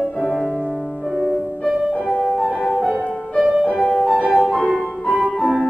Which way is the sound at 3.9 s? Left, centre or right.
Centre.